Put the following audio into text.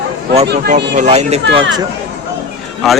পর পর পর পর লাইন দেখতে পাচ্ছ। আর।